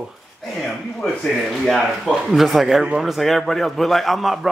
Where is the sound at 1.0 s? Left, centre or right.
Centre.